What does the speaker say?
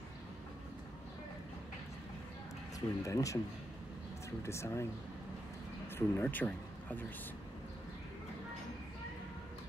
Through invention, through design, through nurturing others.